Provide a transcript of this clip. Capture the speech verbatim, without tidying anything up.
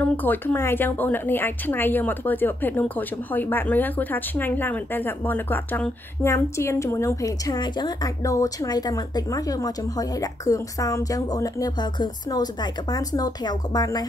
នំក្រូចខ្មែរអញ្ចឹងបងប្អូនអ្នកនេះអាចច្នៃយកមកធ្វើជាប្រភេទនំក្រូចចំហុយបែបនេះគឺថាឆ្ងាញ់ខ្លាំងមែនតើសម្រាប់បងដែលគាត់ចង់ញ៉ាំចៀនជាមួយនឹងប្រេងឆាអញ្ចឹងអាចដូរច្នៃតែបន្តិចមកយកមកចំហុយឲ្យដាក់គ្រឿងផ្សំអញ្ចឹងបងប្អូនអ្នកនេះប្រើគ្រឿងស្នូលសណ្តែកក៏បានស្នូលត្រាវក៏បានដែរ។